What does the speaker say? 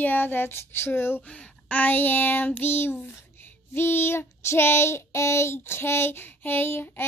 Yeah, that's true. I am V J A K A.